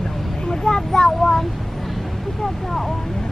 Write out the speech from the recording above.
Look at that one. Look at that one.